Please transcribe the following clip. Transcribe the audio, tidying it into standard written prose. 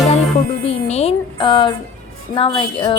ಕೊಡೋದು ಇನ್ನೇನು ನಾವು.